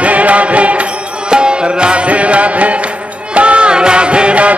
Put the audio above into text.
Radhe Radhe Radhe Radhe.